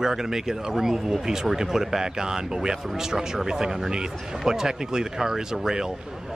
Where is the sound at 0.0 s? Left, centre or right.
Centre.